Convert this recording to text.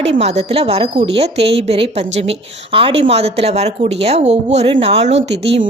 ஆடி மாதத்தில் வரக்கூடிய தேய்பிறை பஞ்சமி. ஆடி மாதத்தில் வரக்கூடிய ஒவ்வொரு நாளும் திதியும்.